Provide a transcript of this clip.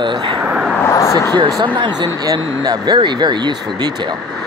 secure, sometimes in very, very useful detail.